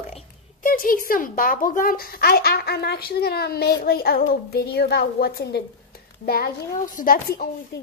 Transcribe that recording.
Okay. I'm gonna take some bubble gum. I'm actually gonna make like a little video about what's in the bag, you know? So that's the only thing.